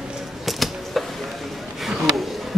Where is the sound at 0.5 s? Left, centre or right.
Centre.